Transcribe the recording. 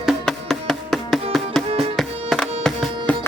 (no speech)